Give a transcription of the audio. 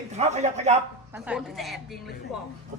เท้าขยับขยับ คนที่จะแอบยิงเลยเขาบอก